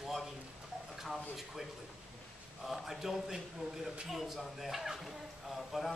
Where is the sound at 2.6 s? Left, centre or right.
Centre.